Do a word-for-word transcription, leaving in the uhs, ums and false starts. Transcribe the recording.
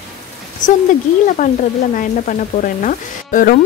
so இந்த கீயில் பண்ணுறதுல நான் என்ன பண்ண போகிறேன்னா, ரொம்ப